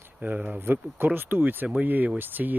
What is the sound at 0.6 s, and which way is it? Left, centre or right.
Speech, right.